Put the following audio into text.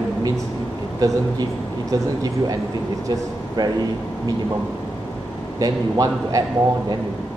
Means it doesn't give you anything. It's just very minimum. Then you want to add more, then you